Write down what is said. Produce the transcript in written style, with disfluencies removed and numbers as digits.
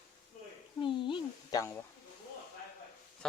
มีจังวะ